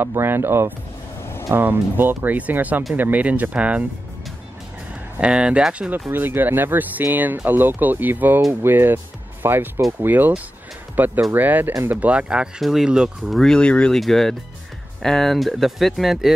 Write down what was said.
Brand of Volk Racing or something. They're made in Japan. And they actually look really good. I've never seen a local Evo with 5-spoke wheels, but the red and the black actually look really, really good. And the fitment